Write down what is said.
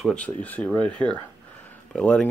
Switch that you see right here. By letting